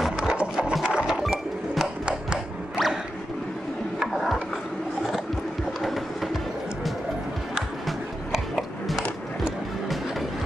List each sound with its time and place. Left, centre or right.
0.2 s wood: centre
0.8 s music: centre
5.8 s music: centre
7.8 s biting: centre